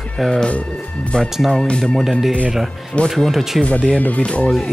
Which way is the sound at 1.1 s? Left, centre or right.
Left.